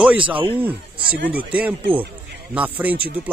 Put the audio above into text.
2-1, segundo tempo, na frente do